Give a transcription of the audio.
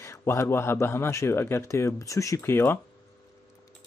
و هەروەها بە هەمان شێوە ئەگەر بتەوێت بچووکی بکەیەوە.